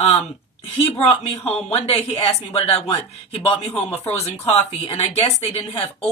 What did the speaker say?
He brought me home. One day he asked me, what did I want? He bought me home a frozen coffee, and I guess they didn't have